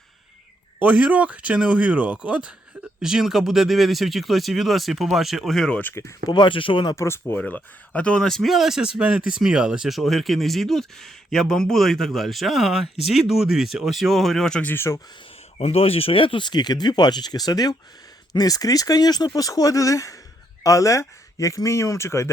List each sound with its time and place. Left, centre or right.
0.8 s speech: centre
5.9 s speech: left
6.2 s speech: left
6.9 s speech: left
7.3 s speech: centre
14.6 s speech: left
16.1 s speech: left